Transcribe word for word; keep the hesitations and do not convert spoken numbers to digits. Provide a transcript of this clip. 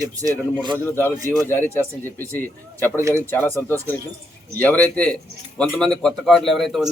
చెప్పేసి రెండు మూడు రోజులు దాని జీవో జారీ చేస్తామని చెప్పేసి చెప్పడం జరిగింది. చాలా సంతోషకర విషయం. ఎవరైతే కొంతమంది కొత్త కార్డులు ఎవరైతే.